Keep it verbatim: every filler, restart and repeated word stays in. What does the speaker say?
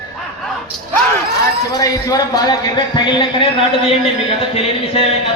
ఆ చివర ఈ చివర బాగా గిర్రె తగిలినాకనే రాడ్డు తీయండి. మీకు అంత తెలియని విషయమే.